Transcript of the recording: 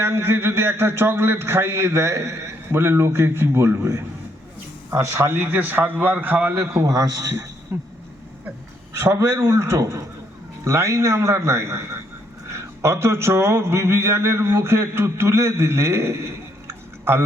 যদি একটা চকলেট খাইয়ে দেয়, বলে লোকে কি বলবে, আর শালিকে সাতবার খাওয়ালে খুব হাসছে। সবের উল্টো লাইন আমরা নাই। অথচ বিবিজানের মুখে একটু তুলে দিলে।